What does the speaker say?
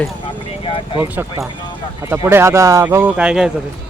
बघू शकता. आता पुढे आता बघू काय घ्यायचं ते.